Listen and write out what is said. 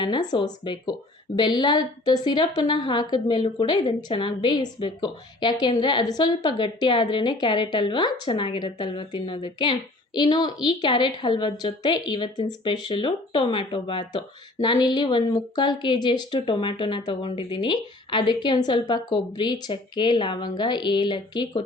ಸೋಸಬೇಕು. ಬೆಲ್ಲದ ಸಿರಪನ್ನು ಹಾಕಿದ ಮೇಲೂ ಕೂಡ ಇದನ್ನು ಚೆನ್ನಾಗಿ ಬೇಯಿಸಬೇಕು. ಯಾಕೆಂದರೆ ಅದು ಸ್ವಲ್ಪ ಗಟ್ಟಿ ಆದ್ರೇ ಕ್ಯಾರೆಟ್ ಹಲ್ವ ಚೆನ್ನಾಗಿರುತ್ತಲ್ವ ತಿನ್ನೋದಕ್ಕೆ. ಇನ್ನು ಈ ಕ್ಯಾರೆಟ್ ಹಲ್ವದ ಜೊತೆ ಇವತ್ತಿನ ಸ್ಪೆಷಲು ಟೊಮ್ಯಾಟೊ ಬಾತು. ನಾನಿಲ್ಲಿ ಒಂದು 3/4 kgಯಷ್ಟು ಟೊಮ್ಯಾಟೊನ ತೊಗೊಂಡಿದ್ದೀನಿ. ಅದಕ್ಕೆ ಒಂದು ಸ್ವಲ್ಪ ಕೊಬ್ಬರಿ, ಚಕ್ಕೆ, ಲವಂಗ, ಏಲಕ್ಕಿ,